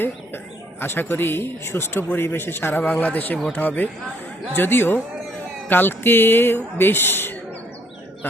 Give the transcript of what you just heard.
আশা করি সুষ্ঠু পরিবেশে সারা বাংলাদেশে ভোট হবে। যদিও কালকে বেশ।